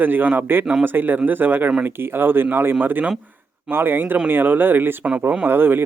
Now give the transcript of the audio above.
5க்கான update நம்ம சைடில் இருந்து செவ்வாய்க்கிழமை அன்னைக்கு, அதாவது நாளை மறுதினம் மாலை 5:30 மணி அளவில் ரிலீஸ் பண்ண போகிறோம், அதாவது.